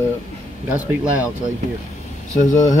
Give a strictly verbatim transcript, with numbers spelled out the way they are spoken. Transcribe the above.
Gotta speak loud so you can hear. Says, uh,